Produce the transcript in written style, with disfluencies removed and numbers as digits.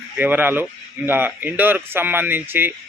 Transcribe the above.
వివరాలు. ఇంకా ఇండోర్కు సంబంధించి.